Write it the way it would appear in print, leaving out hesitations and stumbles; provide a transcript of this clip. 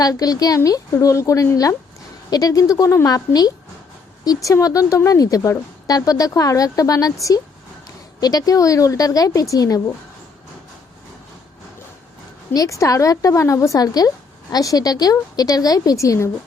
সার্কেলকে আমি রোল করে নিলাম। এটার কিন্তু কোনো মাপ নেই, ইচ্ছে মতন তোমরা নিতে পারো। তারপর দেখো আরও একটা বানাচ্ছি, এটাকে ওই রোলটার গায়ে পেঁচিয়ে নেব। নেক্সট আরও একটা বানাবো সার্কেল, আর সেটাকেও এটার গায়ে পেঁচিয়ে নেব।